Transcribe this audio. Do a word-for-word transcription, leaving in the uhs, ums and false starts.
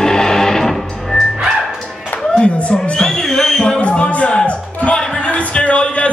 Yeah, that song's Thank you, thank you. That was fun, guys. Come on, we really scared all you guys.